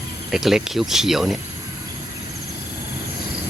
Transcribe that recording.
เล็กๆเขียวๆเนี่ย